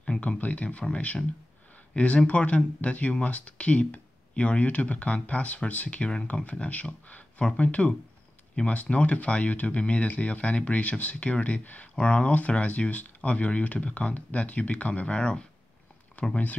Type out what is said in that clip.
And complete information. It is important that you must keep your YouTube account password secure and confidential. 4.2. You must notify YouTube immediately of any breach of security or unauthorized use of your YouTube account that you become aware of. 4.3.